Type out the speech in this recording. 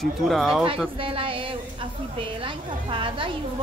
Cintura alta. Os detalhes dela é a fivela encapada e os